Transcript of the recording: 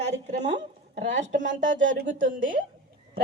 కార్యక్రమం రాష్ట్రమంతా జరుగుతుంది.